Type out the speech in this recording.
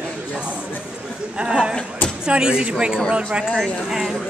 It's not easy to break a world record, and